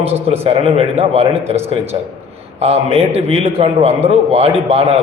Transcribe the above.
వంశస్థులు శరణు వేడినా వారిని తిరస్కరించారు. ఆ మేటి వీలు కండ్రు అందరూ వాడి బాణాల.